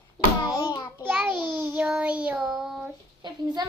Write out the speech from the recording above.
Hepinize.